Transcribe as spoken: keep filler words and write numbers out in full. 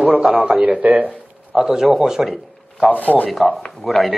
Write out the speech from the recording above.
Google かなんかに入れて、あと情報処理か講義かぐらいで。